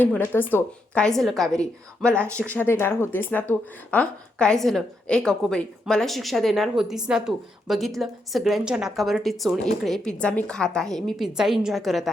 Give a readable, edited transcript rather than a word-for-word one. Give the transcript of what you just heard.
म्हणत असतो, काय झालं कावेरी, मला शिक्षा देणार होतेस ना तू? आ, काय झालं? ए काकूबाई, मला शिक्षा देणार होतीस ना तू? बघितलं, सगळ्यांच्या नाकावर टिचून इकडे पिझ्झा मी खात आहे, मी पिझ्झा एन्जॉय करत आहे.